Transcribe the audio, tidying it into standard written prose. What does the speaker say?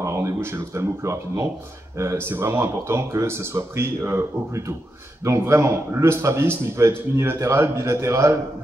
Un rendez-vous chez l'ophtalmo plus rapidement. C'est vraiment important que ça soit pris au plus tôt. Donc vraiment, le strabisme, il peut être unilatéral, bilatéral.